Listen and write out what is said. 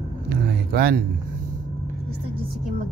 Ay, kuan. Gusto jud sige.